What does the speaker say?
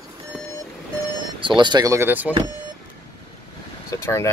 So let's take a look at this one. So turn down.